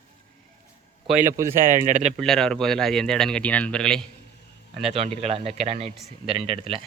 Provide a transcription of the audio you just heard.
கோயிலில் புதுசாக ரெண்டு இடத்துல பில்லர் வரப்போதில் அது எந்த இடம்னு கேட்டிங்கன்னா நண்பர்களே, அந்த தோண்டிருக்கலாம் அந்த கிரானைட்ஸ் இந்த ரெண்டு இடத்துல.